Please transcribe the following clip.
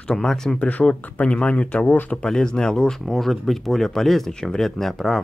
Что Максим пришел к пониманию того, что полезная ложь может быть более полезной, чем вредная правда.